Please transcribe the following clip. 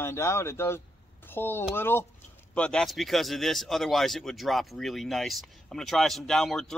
Find out, it does pull a little, but that's because of this. Otherwise, it would drop really nice. I'm going to try some downward throw.